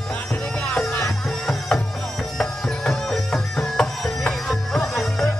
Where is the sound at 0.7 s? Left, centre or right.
Centre.